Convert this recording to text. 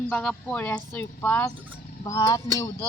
बघा पोळ्या, स्वयंपाक, भात, निवद.